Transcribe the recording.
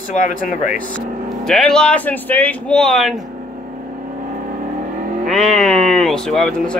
See what happens in the race. Dead last in stage one. We'll see what happens in the